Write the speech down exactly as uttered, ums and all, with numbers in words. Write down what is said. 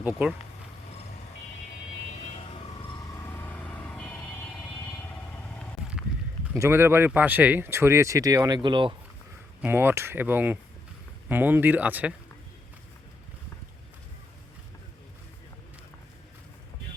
পুকুর। জমিদার বাড়ির পাশেই ছড়িয়ে ছিটিয়ে অনেকগুলো মঠ এবং মন্দির আছে।